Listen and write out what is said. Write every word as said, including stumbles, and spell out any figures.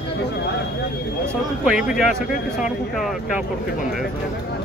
Sir, तो कहीं भी जा सके किसान को क्या क्या प्रतिबंध है सर?